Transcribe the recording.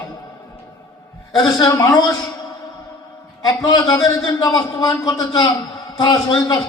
এদেশের মানুষ, আপনারা যাদের এজেন্ডা বাস্তবায়ন করতে চান, তারা শহীদ।